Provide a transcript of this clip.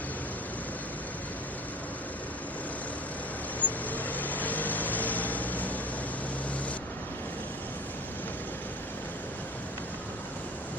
(no speech)